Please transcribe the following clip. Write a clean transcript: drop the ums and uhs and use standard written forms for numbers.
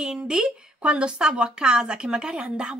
Quindi quando stavo a casa, che magari andavo